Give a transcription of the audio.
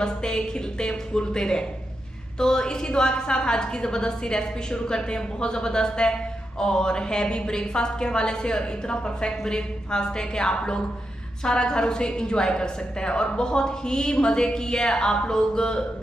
हंसते खिलते फूलते रहे। तो इसी दुआ के साथ आज की ज़बरदस्ती रेसिपी शुरू करते हैं। बहुत ज़बरदस्त है और है भी ब्रेकफास्ट के हवाले से, और इतना परफेक्ट ब्रेकफास्ट है कि आप लोग सारा घर उसे इंजॉय कर सकता है और बहुत ही मज़े की है। आप लोग।